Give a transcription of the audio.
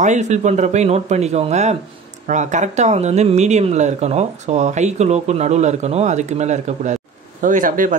Oil fill பண்ணுறப்ப note பண்ணிக்கோங்க, கரெக்டாக வந்து மீடியமில் இருக்கணும். ஸோ ஹைக்கும் லோக்கும் நடுவில் இருக்கணும், அதுக்கு மேலே இருக்கக்கூடாது. ஸோ அப்படியே.